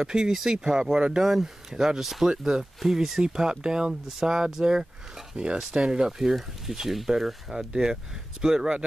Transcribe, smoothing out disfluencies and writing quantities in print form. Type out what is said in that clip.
A PVC pipe, what I've done is I just split the PVC pipe down the sides there. Let me stand it up here, get you a better idea. Split it right